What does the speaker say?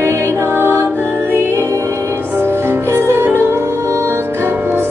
Rain on the leaves is an old couple.